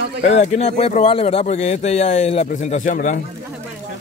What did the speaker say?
Pero de aquí no se puede probarle, ¿verdad? Porque esta ya es la presentación, ¿verdad?